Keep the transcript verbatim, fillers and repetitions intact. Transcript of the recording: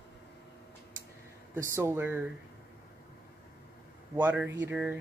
The solar water heater.